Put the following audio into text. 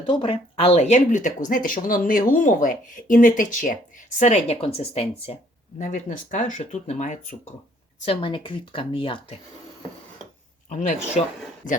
Добре, але я люблю таку, знаєте, що воно не гумове і не тече. Середня консистенція. Навіть не скажу, що тут немає цукру. Це в мене квітка м'яти. А ну, якщо взяти.